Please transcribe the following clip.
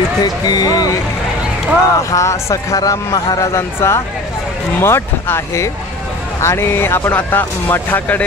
इथे की हा सखाराम महाराजांचा मठ आहे आणि आपण आता मठाकडे.